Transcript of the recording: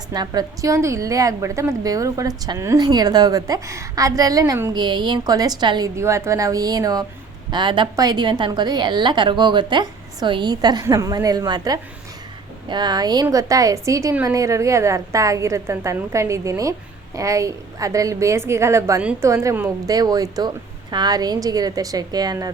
ಪ್ರತಿಯೊಂದು ಇಲ್ಲೇ ಆಗಿಬಿಡುತ್ತೆ. ಮತ್ತು ಬೆವರು ಕೂಡ ಚೆನ್ನಾಗಿ ಎಳ್ದೋಗುತ್ತೆ. ಅದರಲ್ಲೇ ನಮಗೆ ಏನು ಕೊಲೆಸ್ಟ್ರಾಲ್ ಇದೆಯೋ ಅಥವಾ ನಾವು ಏನು ದಪ್ಪ ಇದ್ದೀವಿ ಅಂತ ಅನ್ಕೋತೀವಿ, ಎಲ್ಲ ಕರಗೋಗುತ್ತೆ. ಸೊ ಈ ಥರ ನಮ್ಮ ಮನೇಲಿ ಮಾತ್ರ. ಏನು ಗೊತ್ತಾ, ಸೀಟಿನ ಮನೆ ಇರೋರಿಗೆ ಅದು ಅರ್ಥ ಆಗಿರುತ್ತೆ ಅಂತ ಅಂದ್ಕೊಂಡಿದ್ದೀನಿ. ಅದರಲ್ಲಿ ಬೇಸಿಗೆಗಾಲ ಬಂತು ಅಂದರೆ ಮುಗ್ದೇ ಹೋಯ್ತು, ಆ ರೇಂಜಿಗಿರುತ್ತೆ ಸೆಕೆ ಅನ್ನೋದು.